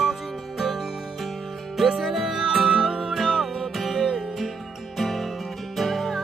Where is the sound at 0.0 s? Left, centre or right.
Centre.